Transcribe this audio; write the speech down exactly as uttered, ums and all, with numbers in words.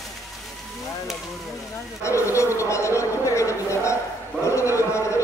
ವಿಜಯ.